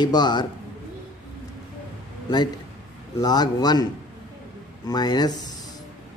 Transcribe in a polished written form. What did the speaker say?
Bar, right, log 1 minus.